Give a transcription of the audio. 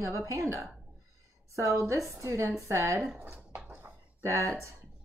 Of a panda. So this student said that